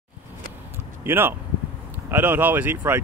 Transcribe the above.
You know, I don't always eat fried